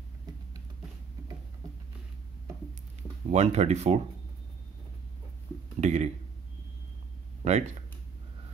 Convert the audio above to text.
134 degree, right?